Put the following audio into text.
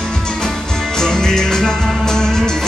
Drop me a line.